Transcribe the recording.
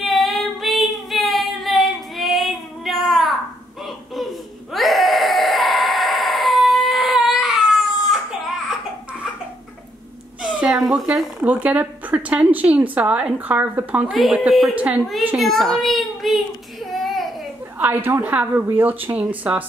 Sam, we'll get a pretend chainsaw and carve the pumpkin with the pretend chainsaw. I don't have a real chainsaw,